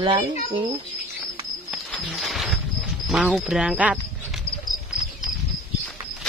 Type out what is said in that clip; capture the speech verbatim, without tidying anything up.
Jalan ini mau berangkat.